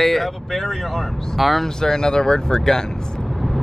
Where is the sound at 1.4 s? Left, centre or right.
Centre.